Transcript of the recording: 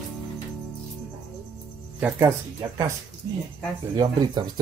Ya casi, ya casi. Ya casi. Le dio hambrita.